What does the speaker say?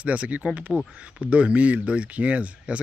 Dessa aqui compra por 2.000, 2.500. Essa